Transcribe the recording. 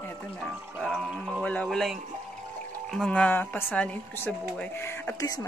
Eto na, parang mawala-wala yung mga pasanin ko sa buhay. At least.